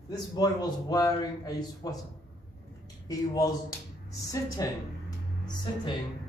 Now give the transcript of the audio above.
This boy was wearing a sweater. He was sitting.